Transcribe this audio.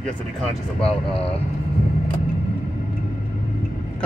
You have to be conscious about.